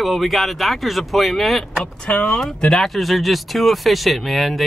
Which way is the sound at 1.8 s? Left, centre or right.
Left.